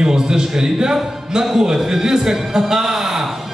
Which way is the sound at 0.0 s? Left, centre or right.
Centre.